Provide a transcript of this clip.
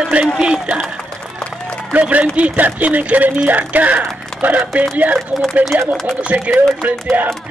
Frentistas. Los frentistas tienen que venir acá para pelear como peleamos cuando se creó el Frente Amplio.